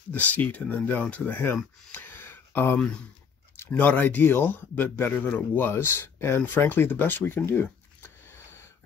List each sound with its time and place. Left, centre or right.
0.1 s a man's voice: left